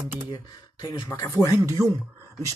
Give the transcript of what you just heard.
Die trainers maken. En voor Henk de Jong. Een